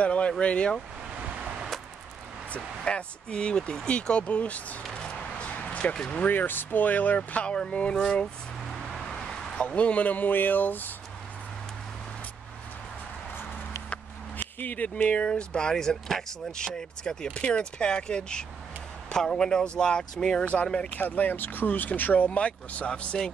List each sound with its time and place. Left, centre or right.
0.0 s vehicle: left
0.4 s speech: left
2.5 s speech: left
4.9 s a sound: left
6.0 s speech: left
7.2 s speech: left
8.0 s a sound: centre
9.7 s speech: left
13.8 s chop: left
15.0 s speech: left
15.7 s speech: centre
21.0 s speech: left